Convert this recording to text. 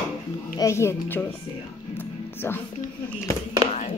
Hier, Entschuldigung. So.